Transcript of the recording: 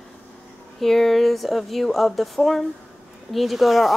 Here's a view of the form. You need to go to our